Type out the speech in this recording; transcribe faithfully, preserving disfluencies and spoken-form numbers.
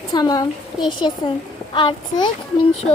Tamam, yaşasın. Artık miniş.